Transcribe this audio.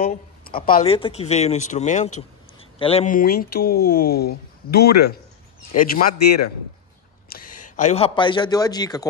A paleta que veio no instrumento, ela é muito dura, é de madeira. Aí o rapaz já deu a dica.